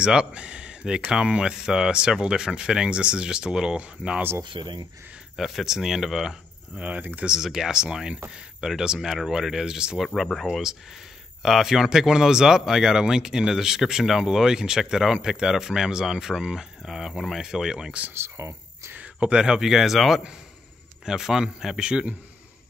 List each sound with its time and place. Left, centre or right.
0.0 s speech: centre
5.3 s speech: centre
6.8 s speech: right
7.2 s speech: centre
10.0 s speech: centre
11.4 s speech: centre
18.1 s speech: right
19.1 s speech: centre